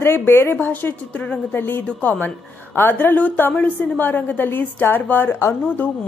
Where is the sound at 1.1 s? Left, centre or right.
Left.